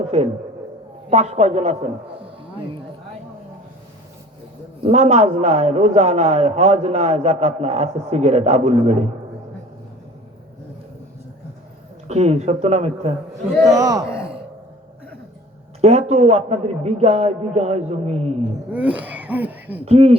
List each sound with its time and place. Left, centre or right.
0.0 s a sound: right
1.1 s a man's voice: right
4.8 s a man's voice: right
12.0 s a man's voice: right
13.7 s a man's voice: centre
14.1 s sigh: centre
15.8 s a man's voice: right
18.7 s throat clearing: centre
19.8 s a man's voice: right